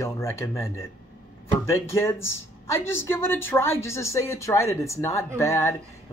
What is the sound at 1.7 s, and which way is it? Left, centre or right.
A man's voice, centre.